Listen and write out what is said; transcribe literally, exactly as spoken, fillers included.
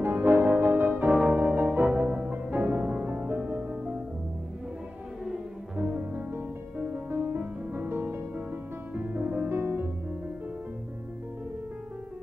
(no speech)